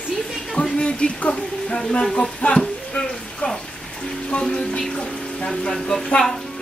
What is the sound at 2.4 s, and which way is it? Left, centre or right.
Speech, left.